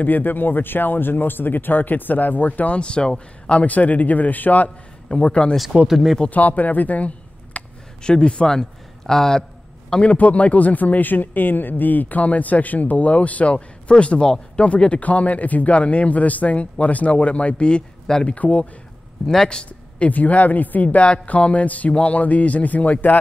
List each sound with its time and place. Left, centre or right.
0.0 s speech: left
2.7 s speech: left
3.5 s speech: left
5.1 s speech: left
5.9 s speech: centre
6.3 s speech: left
7.5 s a sound: left
8.0 s speech: left
10.0 s speech: left; by 18.2 s centre
18.2 s speech: left
19.2 s a man's voice: centre
20.1 s speech: left